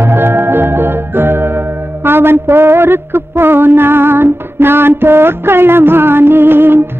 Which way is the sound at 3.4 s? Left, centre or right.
Right.